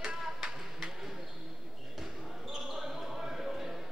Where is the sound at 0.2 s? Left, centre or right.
Centre.